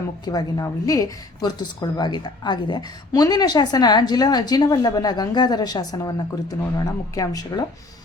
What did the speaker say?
ಮುಖ್ಯವಾಗಿ ನಾವು ಇಲ್ಲಿ ಗುರುತಿಸ್ಕೊಳ್ಳುವಾಗಿದೆ. ಮುಂದಿನ ಶಾಸನ ಜಿನವಲ್ಲಭನ ಗಂಗಾಧರ ಶಾಸನವನ್ನು ಕುರಿತು ನೋಡೋಣ. ಮುಖ್ಯಾಂಶಗಳು.